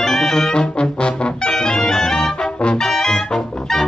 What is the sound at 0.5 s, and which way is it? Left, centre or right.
Brass instrument, left.